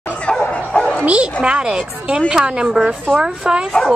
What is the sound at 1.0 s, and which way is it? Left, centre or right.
A woman's voice, right.